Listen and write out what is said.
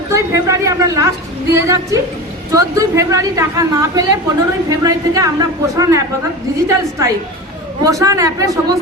14ই ফেব্রুয়ারি আমরা লাস্ট দিয়ে যাচ্ছি। 14ই ফেব্রুয়ারি টাকা না পেলে 15ই ফেব্রুয়ারি থেকে আমরা পোষণ অ্যাপ, অর্থাৎ ডিজিটাল স্ট্রাইক, পোষণ অ্যাপে সমস্ত।